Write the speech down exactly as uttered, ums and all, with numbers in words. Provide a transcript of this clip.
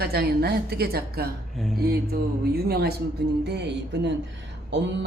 가장이었나요? 뜨개 작가. 예. 이도 유명하신 분인데 이분은 엄마.